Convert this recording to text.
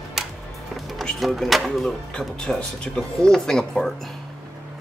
But we're still gonna do a little couple tests. I took the whole thing apart.